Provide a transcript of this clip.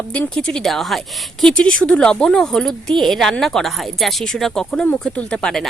দিন খিচুড়ি দেওয়া হয়। খিচুড়ি শুধু লবণ ও হলুদ দিয়ে রান্না করা হয়, যা শিশুরা কখনো মুখে তুলতে পারে না।